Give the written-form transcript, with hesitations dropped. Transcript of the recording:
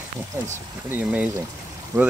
It's pretty amazing. Well,